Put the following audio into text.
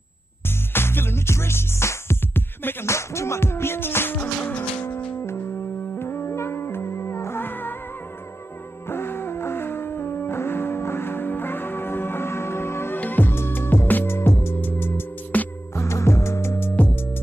Feeling nutritious, making love to my bitches.